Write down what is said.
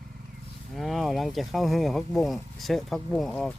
อ้าว หลังจากเฮาฮื้อผักบุ้ง เซอะผักบุ้งออก